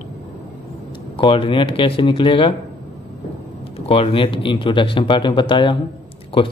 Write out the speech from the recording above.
Coordinate कैसे निकलेगा, coordinate introduction part में बताया हूँ।